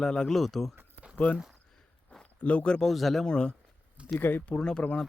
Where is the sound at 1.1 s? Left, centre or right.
Left.